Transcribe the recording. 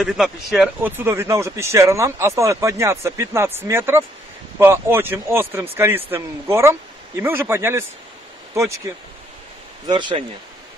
Видна пещера, отсюда видна уже пещера нам. Осталось подняться 15 метров по очень острым скалистым горам. И мы уже поднялись к точке завершения.